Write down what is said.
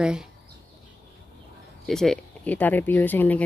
Sik, kita review sing ning.